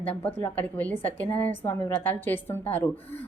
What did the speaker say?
దంపతులు అక్కడికి వెళ్ళి సత్యనారాయణ స్వామి వ్రతాలు చేస్తుంటారు.